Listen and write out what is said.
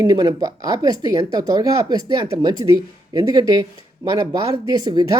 మనం ఆపేస్తే, ఎంత త్వరగా ఆపేస్తే అంత మంచిది. ఎందుకంటే మన భారతదేశ విధానం.